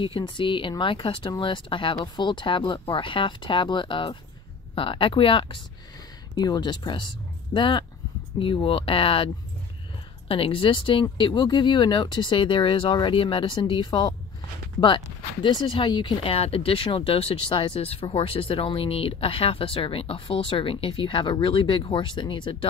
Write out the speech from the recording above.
You can see in my custom list, I have a full tablet or a half tablet of Equioxx. You will just press that. You will add an existing. It will give you a note to say there is already a medicine default, but this is how you can add additional dosage sizes for horses that only need a half a serving, a full serving. If you have a really big horse that needs a